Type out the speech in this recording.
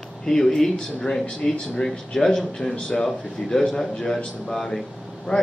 He who eats and drinks, eats and drinks judgment to himself if he does not judge the body.